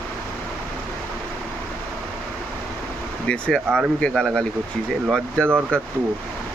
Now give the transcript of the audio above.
দেশে আর্মিকে গালাগালি করছিস, লজ্জা দরকার তোর।